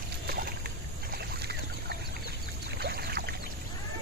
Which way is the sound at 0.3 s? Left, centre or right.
Right.